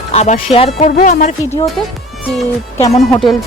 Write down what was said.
আবার শেয়ার করব আমার ভিডিওতে যে কেমন হোটেল।